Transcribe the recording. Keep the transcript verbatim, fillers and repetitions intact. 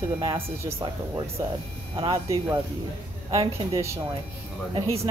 To the masses, just like the Lord said. And I do love you unconditionally. And he's